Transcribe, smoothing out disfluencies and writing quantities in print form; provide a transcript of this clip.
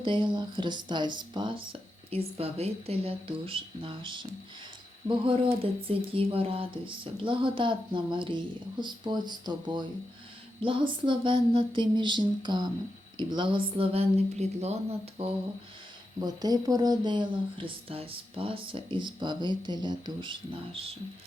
Породила Христа й Спаса і Збавителя душ нашим. Богородице Діво, радуйся, благодатна Марія, Господь з тобою, благословенна ти між жінками, і благословенний плід лона Твого, бо Ти породила Христа й Спаса і Збавителя душ нашим.